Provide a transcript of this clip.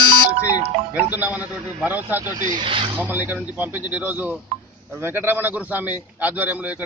కలిసి వెళ్తున్నాం అన్నటువంటి భరోసాతోటి మమ్మల్ని ఇక్కడ నుంచి పంపించి ఈరోజు వెంకటరమణ గురుస్వామి ఆధ్వర్యంలో ఇక్కడ.